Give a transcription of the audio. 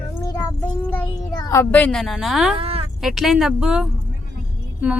అబ్బయిందా నాన్న? ఎట్లయింది అబ్బు? మా.